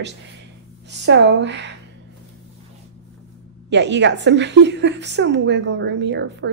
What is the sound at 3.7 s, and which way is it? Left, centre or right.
A woman's voice, right.